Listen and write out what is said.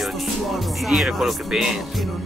di dire quello che penso.